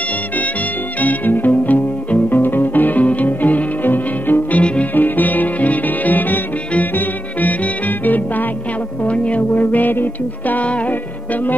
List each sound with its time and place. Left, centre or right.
1.0 s music: left
4.9 s music: left
9.0 s music: left